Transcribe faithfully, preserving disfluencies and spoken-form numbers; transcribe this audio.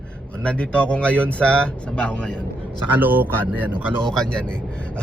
Nandito ako ngayon sa, saan ba ako ngayon? Sa Caloocan. Ayan, oh, Caloocan yan eh.